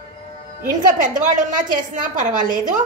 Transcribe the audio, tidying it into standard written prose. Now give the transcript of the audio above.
ఇంట్లో పెద్దవాళ్ళు ఉన్నా చేసినా పర్వాలేదు.